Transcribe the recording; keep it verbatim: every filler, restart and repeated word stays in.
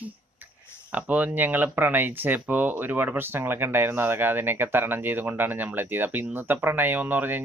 അപ്പോൾ ഞങ്ങൾ പ്രണയിച്ചപ്പോൾ ഒരുപാട് പ്രശ്നങ്ങളൊക്കെ ഉണ്ടായിരുന്നു. അതൊക്കെ അതിനൊക്കെ തരണം ചെയ്തുകൊണ്ടാണ് നമ്മൾ എത്തിയത്. അപ്പോൾ ഇന്നത്തെ പ്രണയം എന്ന് പറഞ്ഞു.